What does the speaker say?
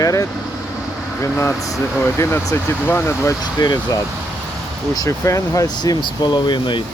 Перед, 12, ой, 11,2 на 24 зад. У Шифенга 7,5.